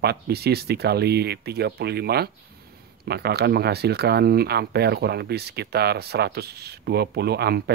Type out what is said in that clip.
4 pieces dikali 35, maka akan menghasilkan ampere kurang lebih sekitar 120 ampere.